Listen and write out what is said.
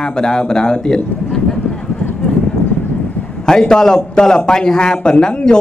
បដើបដើទៀតហើយ។ តលបញ្ហាប៉ុណ្ណឹង។